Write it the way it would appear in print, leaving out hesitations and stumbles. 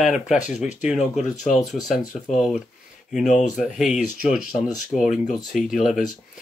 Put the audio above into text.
Kind of pressures which do no good at all to a centre forward who knows that he is judged on the scoring goods he delivers.